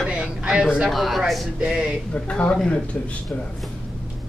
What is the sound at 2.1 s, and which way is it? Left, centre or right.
Speech, centre.